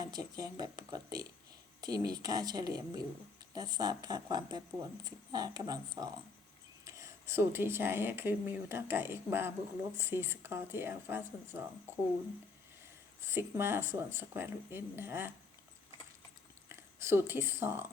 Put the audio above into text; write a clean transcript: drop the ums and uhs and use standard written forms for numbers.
แจกแจงแบบปกติ ที่มีค่าเฉลี่ยมิวและทราบค่าความแปรปรวนซิกมากำลังสอง สูตรที่ใช้ก็คือมิวเท่ากับ x bar บวกลบ c score ที่อัลฟาส่วน2คูณซิกมาส่วน square root n นะคะ สูตรที่